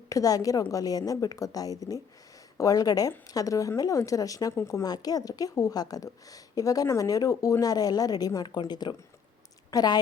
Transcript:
ಪುಟ್ಟದಾಗಿ ರಂಗೋಲಿಯನ್ನು ಬಿಟ್ಕೋತಾ ಇದ್ದೀನಿ ಒಳಗಡೆ. ಅದ್ರ ಆಮೇಲೆ ಒಂಚೂರು ಅರಿಶಿನ ಕುಂಕುಮ ಹಾಕಿ ಅದಕ್ಕೆ ಹೂ ಹಾಕೋದು. ಇವಾಗ ನಮ್ಮ ಮನೆಯವರು ಹೂನಾರ ಎಲ್ಲ ರೆಡಿ ಮಾಡ್ಕೊಂಡಿದ್ರು. ರಾಯ.